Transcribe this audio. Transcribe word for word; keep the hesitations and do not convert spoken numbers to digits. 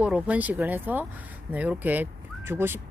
번식을 해서 네, 이렇게 주고 싶.